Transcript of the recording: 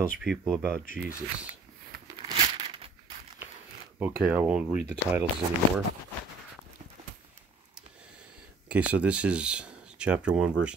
Tells people about Jesus. Okay, I won't read the titles anymore. Okay, so this is chapter 1, verse